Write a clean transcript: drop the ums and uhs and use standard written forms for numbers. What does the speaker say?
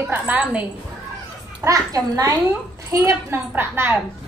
ប្រាក់ដើមនេះប្រាក់ចំណេញធៀបនឹងប្រាក់ដើម។